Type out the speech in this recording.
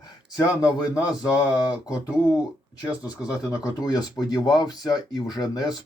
Ця новина, за котру, чесно сказати, на котру я сподівався і вже не.